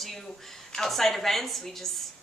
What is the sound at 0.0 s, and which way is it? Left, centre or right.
A woman's voice, centre.